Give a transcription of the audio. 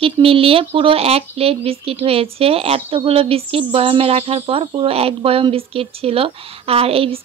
মিলিয়ে পুরো এক প্লেট বিস্কিট হয়েছে। এতগুলো বিস্কিট বয়মে রাখার পর পুরো এক বয়ম বিস্কিট ছিল। আর এই